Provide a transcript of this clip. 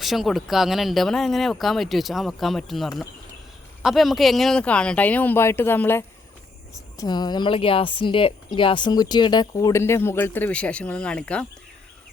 Option കൊടുക്കുക, അങ്ങനെ ഉണ്ട്. അവനെ അങ്ങനെ വെക്കാൻ പറ്റുമോ ചോദിച്ചു. ആ വെക്കാൻ പറ്റുമെന്ന് പറഞ്ഞു. അപ്പോൾ നമുക്ക് എങ്ങനെയൊന്ന് കാണട്ടെ. അതിന് മുമ്പായിട്ട് നമ്മളെ ഗ്യാസും കുറ്റിയുടെ കൂടിന്റെ മുകളിലത്തെ വിശേഷങ്ങളും കാണിക്കാം.